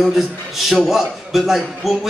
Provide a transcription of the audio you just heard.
Don't just show up. But like when